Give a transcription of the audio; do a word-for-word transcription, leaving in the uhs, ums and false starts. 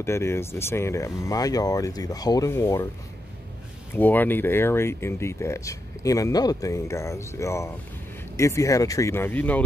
That is, it's saying that my yard is either holding water or I need to aerate and dethatch. And another thing, guys, uh, if you had a tree, now if you notice